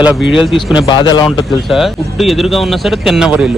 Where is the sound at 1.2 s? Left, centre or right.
Centre.